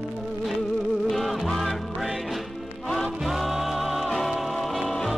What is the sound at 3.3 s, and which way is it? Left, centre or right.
Music, centre.